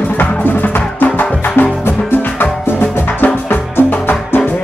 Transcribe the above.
(no speech)